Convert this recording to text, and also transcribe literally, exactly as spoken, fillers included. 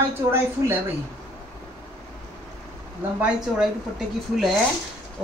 चौड़ाई फुल है भाई, लंबाई चौड़ाई दुपट्टे की फुल है।